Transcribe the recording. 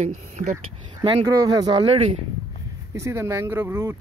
That mangrove has already, you see the mangrove root.